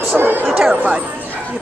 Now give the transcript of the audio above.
Absolutely terrified. You